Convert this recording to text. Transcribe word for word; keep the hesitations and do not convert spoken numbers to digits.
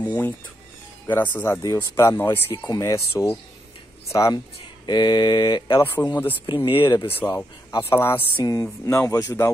Muito, graças a Deus, para nós que começou, sabe? É, ela foi uma das primeiras, pessoal, a falar assim: não, vou ajudar.